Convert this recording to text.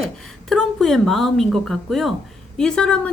트럼프의 마음인 것 같고요. 이 사람은.